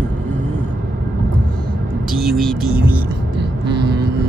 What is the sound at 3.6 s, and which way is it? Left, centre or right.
Vehicle, right.